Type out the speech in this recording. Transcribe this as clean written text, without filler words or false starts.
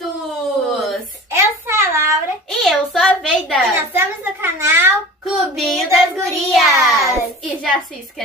Eu sou a Laura. E eu sou a Veida. E nós somos do canal Clubinho das Gurias. E já se inscreve.